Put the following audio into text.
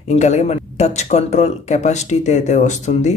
ఇంకా అలాగే మన touch control capacity అయితే వస్తుంది.